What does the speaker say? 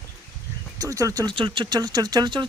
चलो, चलो, चलो, चलो।